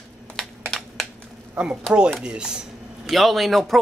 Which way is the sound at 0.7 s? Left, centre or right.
Centre.